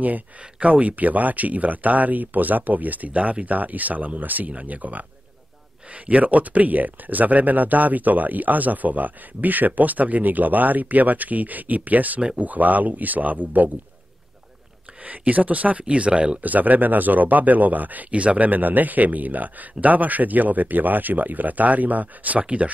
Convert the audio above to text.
Kao i pjevači i vratari po zapovijesti Davida i Salamuna sina njegova. Jer otprije, za vremena Davidova i Azafova, biše postavljeni glavari pjevački i pjesme u hvalu i slavu Bogu. I zato sav Izrael za vremena Zorobabelova i za vremena Nehemijina davaše dijelove pjevačima i vratarima svakidašnje.